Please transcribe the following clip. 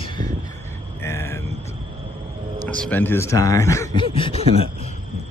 And spend his time in a